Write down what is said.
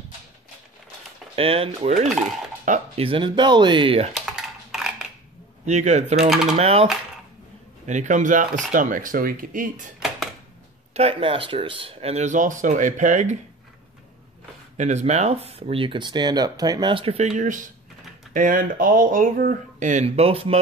And where is he? Oh, he's in his belly. You could throw him in the mouth, and he comes out the stomach so he can eat Titanmasters. And there's also a peg in his mouth where you could stand up Titanmaster figures. And all over in both modes.